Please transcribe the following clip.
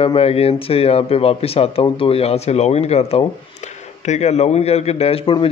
मैं अगेन से यहाँ पे वापस आता हूँ तो यहाँ से लॉगिन करता हूँ, ठीक है। लॉगिन करके डैशबोर्ड में।